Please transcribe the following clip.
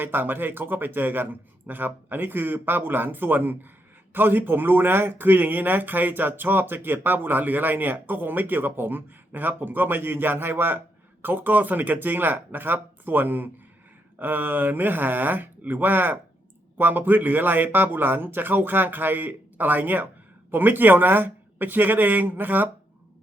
ต่างประเทศเขาก็ไปเจอกันนะครับ อันนี้คือป้าบุหลานส่วน เท่าที่ผมรู้นะ คืออย่างนี้นะ ใครจะชอบจะเกลียดป้าบุหลานหรืออะไรเนี่ย ก็คงไม่เกี่ยวกับผมนะครับ ผมก็มายืนยันให้ว่าเขาก็สนิทกันจริงแหละนะครับ ส่วน เนื้อหาหรือว่า ความประพฤติหรืออะไรป้าบุหลานจะเข้าข้างใครอะไรเงี้ยผมไม่เกี่ยวนะ ไปเคลียร์กันเองนะครับ